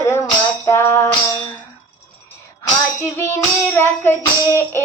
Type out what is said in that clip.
માતા, હાચવીને રાખજે.